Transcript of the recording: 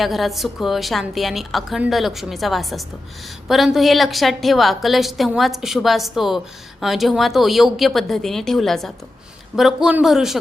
घरात सुख, शांती आणि अखंड लक्ष्मीचा वास असतो. परंतु हे लक्षात ठेवा, कलश तेव्हाच शुभ असतो जेव्हा तो योग्य पद्धतीने ठेवला जातो. बरं, कोण भरू शकतो?